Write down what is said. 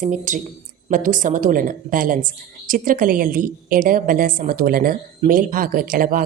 Symmetry ಮತ್ತು ಸಮತೋಲನ, balance. ಚಿತ್ರಕಲೆಯಲ್ಲಿ ಎಡ ಬಲ ಸಮತೋಲನ, ಮೇಲ್ಭಾಗ ಕೆಳಭಾಗ.